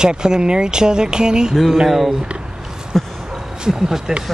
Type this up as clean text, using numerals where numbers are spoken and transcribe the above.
Should I put them near each other, Kenny? No. No. I'll put this.